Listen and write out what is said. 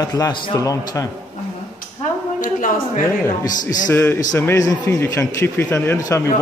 That lasts a long time. How wonderful. That lasts very long. It's amazing thing. You can keep it and anytime you